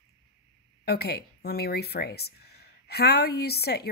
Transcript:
Okay, let me rephrase. How you set your